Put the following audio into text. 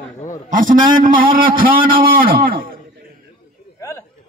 Hasnain Mahar Khan Awan.